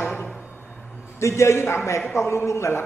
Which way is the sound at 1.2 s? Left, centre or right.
Left.